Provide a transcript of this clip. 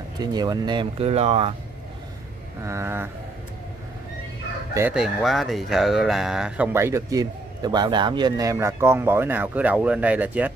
Chứ nhiều anh em cứ lo rẻ tiền quá thì sợ là không bẫy được chim. Tôi bảo đảm với anh em là con bổi nào cứ đậu lên đây là chết.